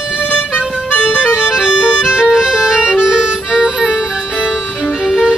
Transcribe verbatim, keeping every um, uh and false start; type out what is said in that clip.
(no speech)